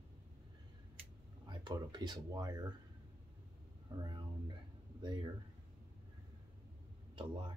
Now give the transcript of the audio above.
I put a piece of wire around there to lock.